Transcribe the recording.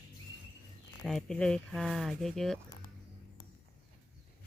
ใส่ไปเลยค่ะ เยอะๆ